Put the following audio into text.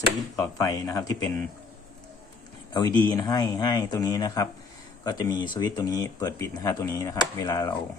สวิตช์หลอดไฟนะครับที่เป็น LED ให้ตรงนี้นะครับ ก็จะมีสวิตช์ตรงนี้เปิดปิดนะฮะตรงนี้นะครับ เวลาเรา